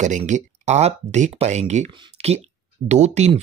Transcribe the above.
करेंगे आप देख पाएंगे कि 2-3